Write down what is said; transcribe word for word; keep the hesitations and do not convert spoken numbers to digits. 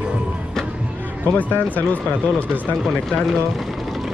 ¿Cómo están? Saludos para todos los que se están conectando.